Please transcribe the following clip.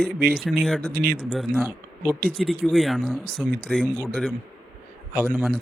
ഭീഷണി കേട്ടതിനെ തുടർന്ന് പൊട്ടിച്ചിരിക്കുകയാണ് സുമിത്രയും കൂട്ടരും. അവന്.